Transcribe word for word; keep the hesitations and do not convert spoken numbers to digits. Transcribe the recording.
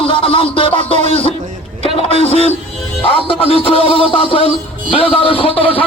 আমরা নামতে বাধ্য হয়েছি। কেন হয়েছি আপনারা নিশ্চয়ই অবগত আছেন। দুই হাজার সতেরো সালে।